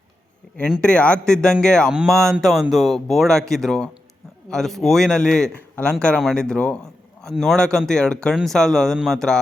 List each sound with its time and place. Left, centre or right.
0.8 s a man's voice: centre
5.8 s a man's voice: left